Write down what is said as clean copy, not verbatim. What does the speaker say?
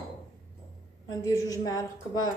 غندير جوج معالق كبار.